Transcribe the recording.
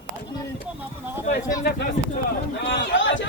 빨리 센터 가, 센터.